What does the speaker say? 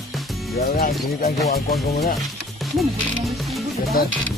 Diyan na, gunitan ko ang kuwan ko muna. Mo, magulo ng resibo, di ba?